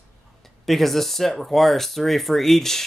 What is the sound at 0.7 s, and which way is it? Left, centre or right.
Speech, centre.